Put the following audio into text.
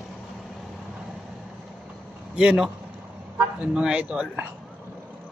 Yan, no. Yan mga idol.